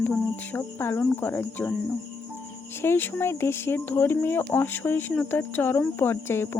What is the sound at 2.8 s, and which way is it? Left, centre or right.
Speech, left.